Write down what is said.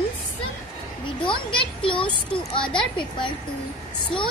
We don't get close to other people to slow.